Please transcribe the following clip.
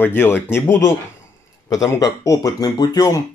Делать не буду, потому как опытным путем.